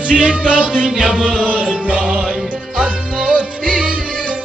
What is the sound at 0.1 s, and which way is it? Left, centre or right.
Music, right.